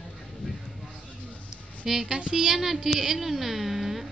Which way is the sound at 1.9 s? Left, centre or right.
Centre.